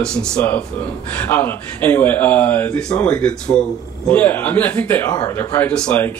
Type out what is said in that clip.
And stuff. I don't know. Anyway, they sound like they're 12. Yeah, I mean, I think they are. They're probably just like